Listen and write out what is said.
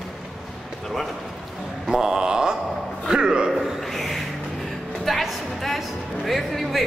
Нормально? Ма. Удачи, удачи. Поехали вы.